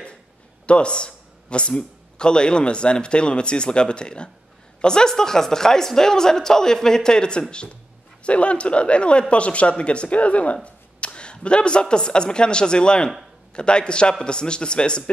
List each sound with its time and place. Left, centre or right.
0.7 s a woman's voice: left